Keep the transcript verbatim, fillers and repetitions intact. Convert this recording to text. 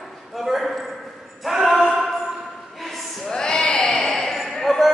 Over. Tunnel. Yes. Good. Over.